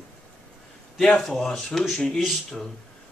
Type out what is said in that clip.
Therefore, our solution is to